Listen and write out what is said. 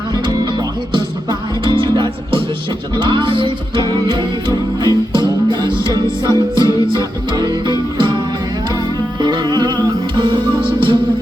บอกให้เธอสบายจะได้สักคนและฉันจะลาได้ฟรี ให้โอกาสฉันสักทีถ้าไม่มีใคร ฉันทำ